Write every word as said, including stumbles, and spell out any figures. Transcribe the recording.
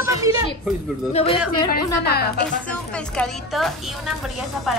Mira. Es verdad. Me voy a comer una papa. Es un pescadito y una hamburguesa para